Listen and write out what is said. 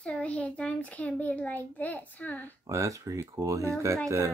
So his arms can be like this, huh? Oh, that's pretty cool. He's got the